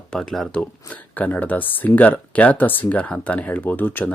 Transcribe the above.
ತಪ್ಪಾಗ್ಲಾರ್ದು. ಕನ್ನಡದ ಸಿಂಗರ್, ಖ್ಯಾತ ಸಿಂಗರ್ ಅಂತಾನೆ ಹೇಳ್ಬೋದು. ಚಂದನ್.